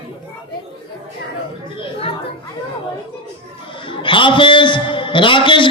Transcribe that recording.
Hafez Rakesh.